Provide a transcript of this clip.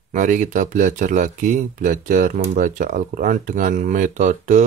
Mari kita belajar lagi, belajar membaca Al-Quran dengan metode